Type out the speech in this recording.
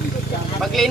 Paglin.